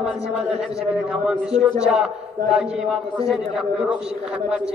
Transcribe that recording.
ملسی مل لہ لیبسے مینے کھنگمہ می سکیوت چا، تاکہ امام حسین فیاقپی روخ شی خدمت چی۔